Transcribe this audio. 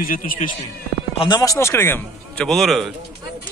175 000. Кандай машина болуш керек эми? Же боло береби?